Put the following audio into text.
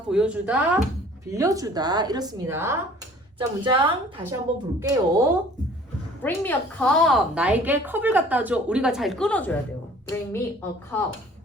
보여주다, 빌려주다 이렇습니다. 자, 문장 다시 한번 볼게요. Bring me a cup. 나에게 컵을 갖다 줘. 우리가 잘 끊어줘야 돼요. Bring me a cup.